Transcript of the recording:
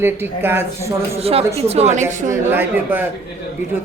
কাজ সরাসরি অনেক সুন্দর লাগে সবকিছু অনেক সুন্দর। লাইভে বা ভিডিও।